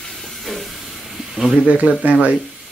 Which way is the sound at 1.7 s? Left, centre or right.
Right.